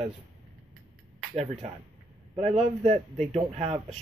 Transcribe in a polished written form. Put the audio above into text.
Every time. But I love that they don't have a